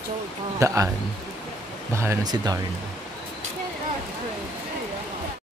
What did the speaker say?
Daan. Bahala na si Darna.